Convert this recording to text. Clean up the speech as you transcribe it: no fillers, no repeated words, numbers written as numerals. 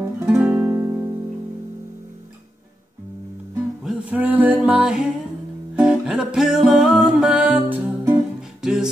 With a thrill in my head and a pill on my tongue.